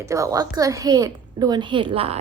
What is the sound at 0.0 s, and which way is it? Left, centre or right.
A woman's voice, centre.